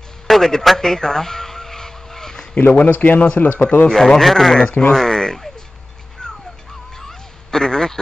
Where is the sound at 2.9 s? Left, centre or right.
Left.